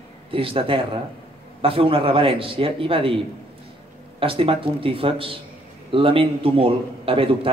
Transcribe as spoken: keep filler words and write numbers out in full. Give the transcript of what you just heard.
Des de terra va fer una reverència i va dir: "Estimat pontífex, lamento molt haver dubtat.